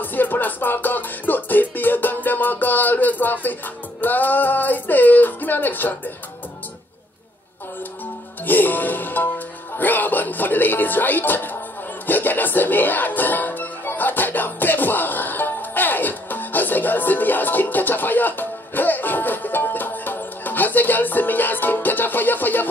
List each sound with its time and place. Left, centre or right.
0.0 s music: left
8.5 s music: left